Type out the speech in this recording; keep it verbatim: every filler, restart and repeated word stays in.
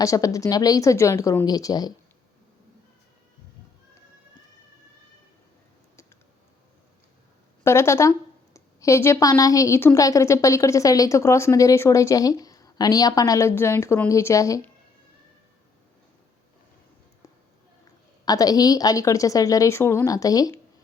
अशा पद्धतीने आपल्याला इथं जॉईंट करून घ्यायचे आहे. परत आता हे जे पान आहे इथून काय करायचं, पलीकडच्या साईडला इथं क्रॉसमध्ये रेष ओढायची आहे आणि या पानाला जॉईंट करून घ्यायचे आहे. आता ही अलीकडच्या साईडला रेष ओढून आता हे.